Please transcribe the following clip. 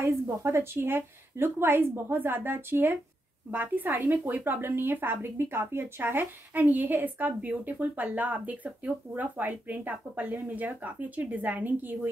बहुत अच्छी है, लुक वाइज बहुत ज़्यादा अच्छी है। बाकी साड़ी में कोई प्रॉब्लम नहीं है, फैब्रिक भी काफ़ी अच्छा है। एंड ये है इसका ब्यूटीफुल पल्ला, आप देख सकते हो पूरा फॉइल प्रिंट आपको पल्ले में मिल जाएगा, काफ़ी अच्छी डिजाइनिंग की हुई।